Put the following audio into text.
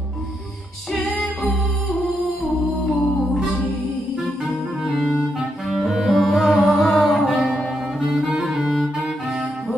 Się budzi.